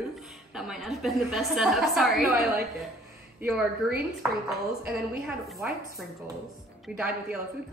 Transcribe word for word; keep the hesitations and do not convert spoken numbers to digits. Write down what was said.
That might not have been the best setup, sorry. No, I like it. Your green sprinkles, and then we had white sprinkles. We dyed with yellow food